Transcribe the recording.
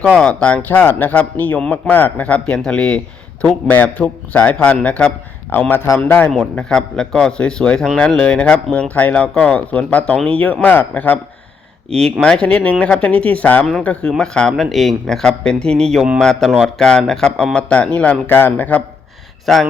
ก็ต่างชาตินะครับ นิยมมากๆนะครับ เทียนทะเลทุกแบบทุกสายพันธุ์นะครับ เอามาทำได้หมดนะครับ แล้วก็สวยๆทั้งนั้นเลยนะครับ เมืองไทยเราก็สวนป่าตองนี้เยอะมากนะครับ อีกไม้ชนิดหนึ่งนะครับ ชนิดที่ 3 นั่นก็คือมะขามนั่นเองนะครับ เป็นที่นิยมมาตลอดกาลนะครับ อมตะนิรันดร์การนะครับ สร้าง